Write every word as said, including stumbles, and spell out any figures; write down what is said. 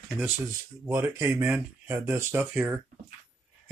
And this is what it came in, had this stuff here.